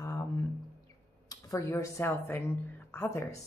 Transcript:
for yourself and others.